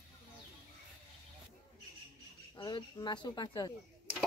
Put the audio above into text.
ମାସକୁ 5।